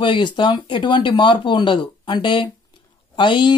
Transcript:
ఉపయోగిస్తాం, ఎటువంటి మార్పు ఉండదు. అంటే ఐ.